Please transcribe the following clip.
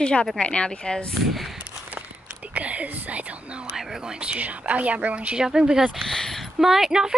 Shopping right now because I don't know why we're going shoe shopping. Oh yeah, we're going shoe shopping because not for